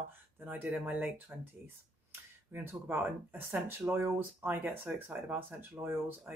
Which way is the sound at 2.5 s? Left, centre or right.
Right.